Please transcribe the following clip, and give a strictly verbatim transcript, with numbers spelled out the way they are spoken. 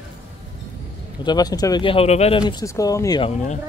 No to właśnie człowiek jechał rowerem i wszystko omijał, nie?